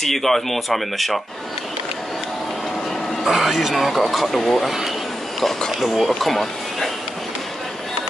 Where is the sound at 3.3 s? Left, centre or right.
Centre.